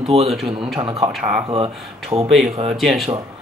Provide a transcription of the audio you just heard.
多的这个农场的考察和筹备和建设。